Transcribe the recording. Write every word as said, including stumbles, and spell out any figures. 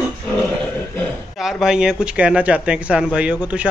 चार भाई हैं, कुछ कहना चाहते हैं किसान भाइयों को तो।